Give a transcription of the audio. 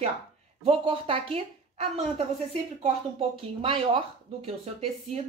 Aqui, ó. Vou cortar aqui. A manta você sempre corta um pouquinho maior do que o seu tecido.